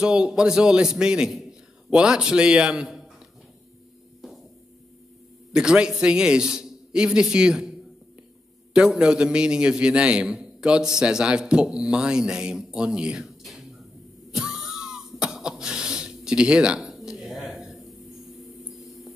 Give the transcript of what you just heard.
What is all this meaning? Well, actually, the great thing is, even if you don't know the meaning of your name, God says, I've put my name on you. Did you hear that? Yeah.